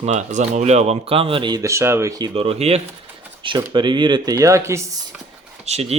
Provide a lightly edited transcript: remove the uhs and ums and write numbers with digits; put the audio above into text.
Замовляв вам камери і дешевих, і дорогих, щоб перевірити якість, чи